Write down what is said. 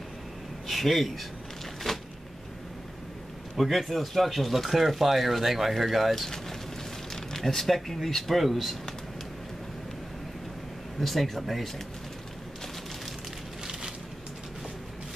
Jeez. We'll get to the instructions to clarify everything right here, guys. Inspecting these sprues. This thing's amazing.